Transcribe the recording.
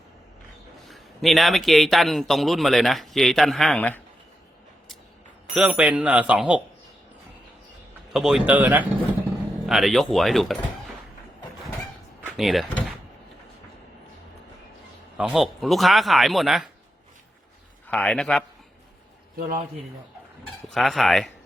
นี่นะไม่เกียร์อีตันตรงรุ่นมาเลยนะเกียร์อีตันห้างนะ เครื่องเป็น26เทอร์โบอินเตอร์นะ เดี๋ยวยกหัวให้ดูกัน นี่เลย26ลูกค้าขายหมดนะ ขายนะครับ ช่วยร้องทีนึงครับ ลูกค้าขาย